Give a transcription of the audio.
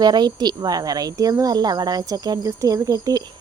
Variety ഒന്നുമല്ല, വട വെച്ചൊക്കെ adjust ചെയ്ത് കെട്ടി.